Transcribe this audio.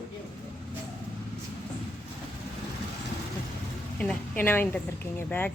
என்ன என்ன வாங்கிட்டு வந்திருக்கீங்க? பேக்.